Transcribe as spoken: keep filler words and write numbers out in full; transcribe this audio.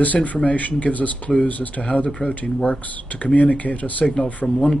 This information gives us clues as to how the protein works to communicate a signal from one